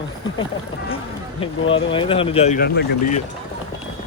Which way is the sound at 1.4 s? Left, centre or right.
Centre.